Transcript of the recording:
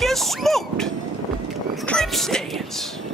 Get smoked. Drip stance.